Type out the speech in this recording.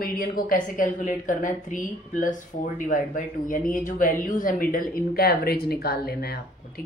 Median को कैसे calculate करना है, 3 + 4 डिवाइड बाय 2, यानी ये जो वैल्यूज है मिडल, इनका एवरेज निकाल लेना है आपको, ठीक।